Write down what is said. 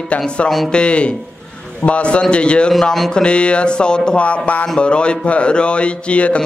ទាំងស្រុងទេ។ បើសិនជាយើងនាំគ្នាសូត្រធម៌បាន 100% ជាទាំង